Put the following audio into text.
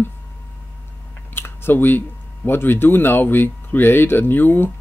So what we do now, we create a new